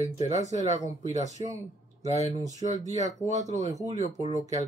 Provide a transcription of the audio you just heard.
Enterarse de la conspiración, la denunció el día 4 de julio, por lo que al